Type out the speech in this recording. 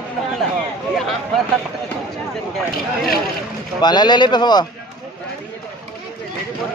पहले ले ली पैसवा।